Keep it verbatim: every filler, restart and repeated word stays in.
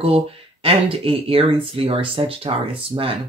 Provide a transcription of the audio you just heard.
And a Aries, Leo, or Sagittarius man.